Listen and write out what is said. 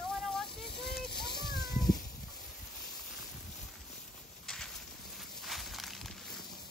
You wanna walk this way? Come on.